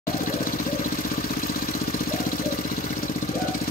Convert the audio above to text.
(no speech)